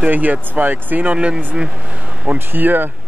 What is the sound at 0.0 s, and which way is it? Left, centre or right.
Speech, right.